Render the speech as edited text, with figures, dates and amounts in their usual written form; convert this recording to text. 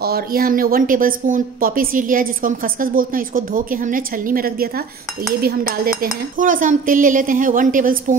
और ये हमने 1 tablespoon Poppy seed लिया है, जिसको हम खसखस बोलते हैं। इसको धो के हमने छलनी में रख दिया था, तो ये भी हम डाल देते हैं। थोड़ा सा हम तिल ले लेते हैं 1 टेबलस्पून।